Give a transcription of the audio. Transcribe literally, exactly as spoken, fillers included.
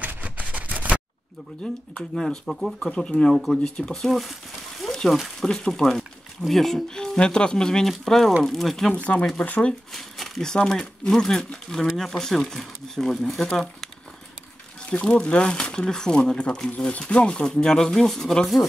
Добрый день, очередная распаковка. Тут у меня около десяти посылок. Все, приступаем. Вешаю. На этот раз мы изменим правила. Начнем с самой большой и самой нужной для меня посылки на сегодня. Это стекло для телефона, или как он называется, пленка. Вот у меня разбился, разбилась.